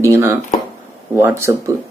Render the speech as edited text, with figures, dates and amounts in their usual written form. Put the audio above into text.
WhatsApp.